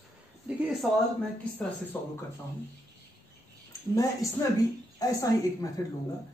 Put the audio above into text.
देखिए ये सवाल मैं किस तरह से सॉल्व करता हूँ। मैं इसमें भी ऐसा ही एक मेथड लूंगा।